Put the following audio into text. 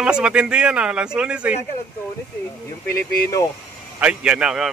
Mas matindi yan ah, lansones eh. Lansones eh. Yung Pilipino. Ay, yan na.